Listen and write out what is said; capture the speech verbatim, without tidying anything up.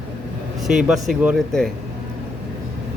Sibas siguro ito eh.